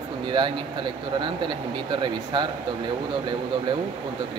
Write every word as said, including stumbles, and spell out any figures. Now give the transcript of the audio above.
Profundidad en esta lectura orante, les invito a revisar doble u doble u doble u punto.